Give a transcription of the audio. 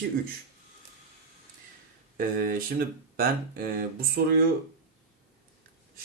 3. Şimdi ben bu soruyu